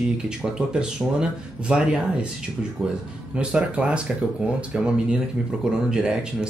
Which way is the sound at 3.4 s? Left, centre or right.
Centre.